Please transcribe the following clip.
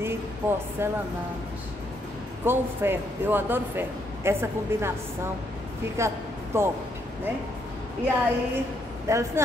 De porcelanatos com ferro. Eu adoro ferro. Essa combinação fica top, né? E aí, ela disse,